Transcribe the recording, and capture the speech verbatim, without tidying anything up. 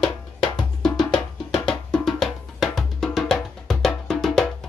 (no speech)